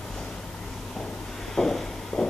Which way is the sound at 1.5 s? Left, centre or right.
Centre.